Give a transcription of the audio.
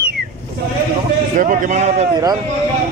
¿Usted por qué me van a retirar?